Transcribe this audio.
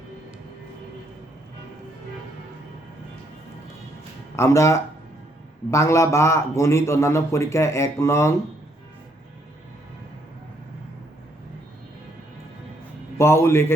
আমরা বাংলা বা গণিত অন্যান্য পরীক্ষায় ১ নং প লিখে।